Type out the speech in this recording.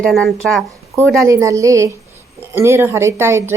ನಂತರ ಕೂದಲಿನಲ್ಲಿ ನೀರು ಹರಿತಾ ಇದ್ದರೆ.